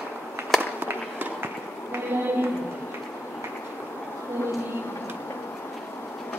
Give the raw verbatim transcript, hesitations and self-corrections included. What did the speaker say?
Federico.